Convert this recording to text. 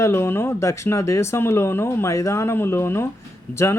లోను దక్షిణ దేశములోను మైదానములోను.